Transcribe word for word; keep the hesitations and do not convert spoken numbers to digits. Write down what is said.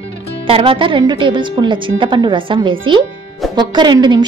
తర్వాత రెండు టేబుల్ స్పూన్ల చింతపండు రసం వేసి ఒక్క రెండు నిమిషాలు.